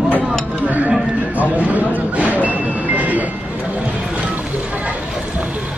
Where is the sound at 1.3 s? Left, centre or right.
Right.